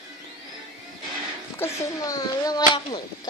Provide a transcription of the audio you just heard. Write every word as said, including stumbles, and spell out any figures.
ก็ซื้อมาเรื่องแรกเหมือนกั